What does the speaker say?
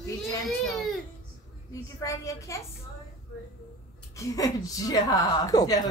Be gentle. You give Riley a kiss? Good job. Cool.